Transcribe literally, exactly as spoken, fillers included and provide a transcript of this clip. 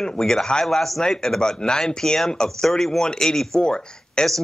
We get a high last night at about nine P M of thirty-one eighty-four. S and